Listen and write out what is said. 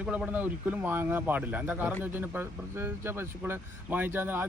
പശുക്കളെ ഇവിടെ നിന്ന് ഒരിക്കലും വാങ്ങാൻ പാടില്ല. എന്താ കാരണം ചോദിച്ചാൽ, പ്രത്യേകിച്ച് പശുക്കളെ വാങ്ങിച്ചാൽ ആ.